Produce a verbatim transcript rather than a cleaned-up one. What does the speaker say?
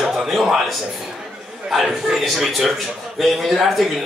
Tanıyor maalesef. Halbuki kendisi bir Türk ve Münir Ertegün.